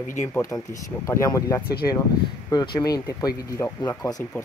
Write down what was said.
Video importantissimo, parliamo di Lazio-Genoa velocemente, poi vi dirò una cosa importante.